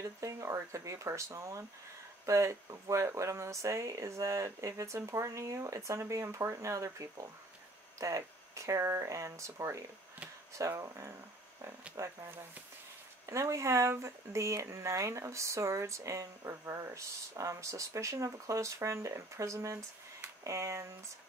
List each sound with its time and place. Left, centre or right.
0.0 s speech: right
13.3 s speech: right